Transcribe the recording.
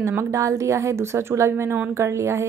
नमक डाल दिया है, दूसरा चूल्हा भी मैंने ऑन कर लिया है।